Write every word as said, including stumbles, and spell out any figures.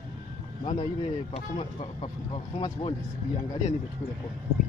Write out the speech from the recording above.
Maana ile performance, performance bond sikuiangalia nilivyochukua ile kombe.